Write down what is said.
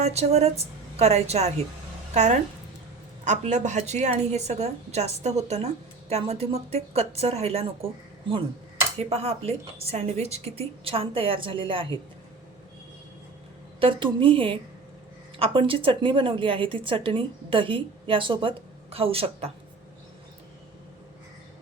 आचेवरच करायच्या आहेत, कारण आपलं भाजी आणि हे सगळं जास्त होतं ना, त्यामध्ये मग ते कच्चं राहायला नको म्हणून. हे पहा, आपले सँडविच किती छान तयार झालेले आहेत. तर तुम्ही हे आपण जी चटणी बनवली आहे ती चटणी दही यासोबत खाऊ शकता.